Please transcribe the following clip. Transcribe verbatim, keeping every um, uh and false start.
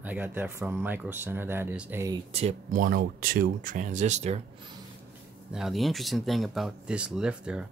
I got that from Micro Center. That is a T I P one oh two transistor. Now the interesting thing about this lifter